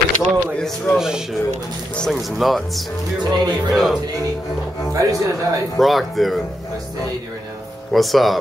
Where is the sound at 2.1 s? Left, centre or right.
Centre.